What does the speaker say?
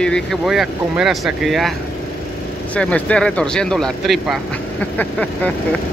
Y dije, voy a comer hasta que ya se me esté retorciendo la tripa.